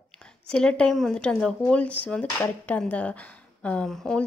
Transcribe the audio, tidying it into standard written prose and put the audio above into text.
சில டைம் வந்துட்டு அந்த ஹோல்ஸ் வந்து கரெக்டாக அந்த ஹோல்ஸ்.